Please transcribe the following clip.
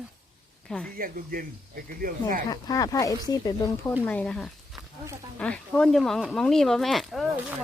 ค่ะ ที่แยกดงเย็นไปก็เลี้ยว แม่ ซ้าย พา FC ไปเบิ่งโพนใหม่นะคะ อ่ะโพนอยู่หมองนี่บ่แม่ เอออยู่